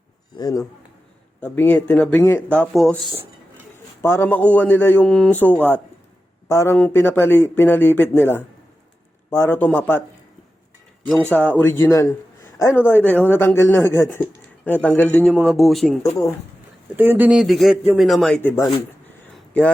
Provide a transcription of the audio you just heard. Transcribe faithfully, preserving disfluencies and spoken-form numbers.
Ayan o. Tabingi, tinabingi. Tapos, para makuha nila yung sukat, parang pinapali, pinalipit nila para tumapat yung sa original. Ayun o tayo tayo, natanggal na agad. Natanggal din yung mga bushing. Ito po. Ito yung dinidikit, yung minamighty band. Kaya